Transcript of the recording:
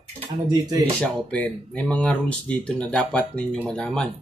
Ano dito eh. Hindi siya open. May mga rules dito na dapat ninyo malaman.